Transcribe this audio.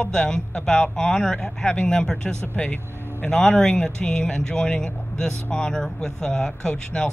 Them about having them participate in honoring the team and joining this honor with Coach Nelson.